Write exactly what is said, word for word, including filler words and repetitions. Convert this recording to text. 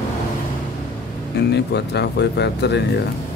Ini buat trafo inverter ini ya.